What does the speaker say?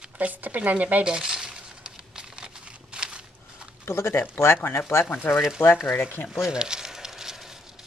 For stepping on your baby. But look at that black one. That black one's already black already. I can't believe it.